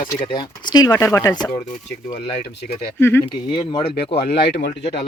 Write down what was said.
ಸಿಗುತ್ತೆ. Steel water bottles. ದೊಡ್ಡದು, ಚಿಕ್ಕದು ಎಲ್ಲ ಐಟಮ್ ಸಿಗುತ್ತೆ. ನಿಮ್ಗೆ ಏನ್ ಮಾಡೆಲ್ ಬೇಕು ಎಲ್ಲ item to Z.